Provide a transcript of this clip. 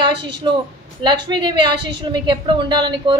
ఆశీస్సులు, లక్ష్మీదేవి ఆశీస్సులు మీకు ఎప్పుడు ఉండాలని కోరు.